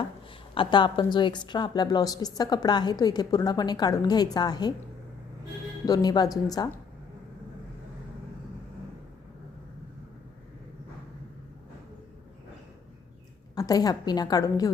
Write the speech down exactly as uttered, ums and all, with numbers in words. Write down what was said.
आता आपण जो एक्स्ट्रा आपला ब्लाऊज पीसचा कपडा आहे तो इथे पूर्णपणे काढून घ्यायचा आहे दोन्ही बाजूंचा. आता ह्या पिना काढून घेऊ.